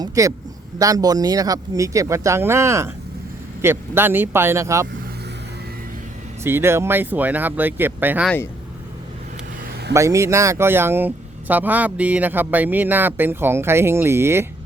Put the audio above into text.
เก็บด้านบนนี้นะครับ มีเก็บกระจังหน้า เก็บด้านนี้ไปนะครับ สีเดิมไม่สวยนะครับ เลยเก็บไปให้ ใบมีดหน้าก็ยังสภาพดีนะครับ ใบมีดหน้าเป็นของไคเฮงหลี